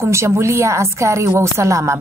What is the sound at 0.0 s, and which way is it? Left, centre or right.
A woman's voice, right.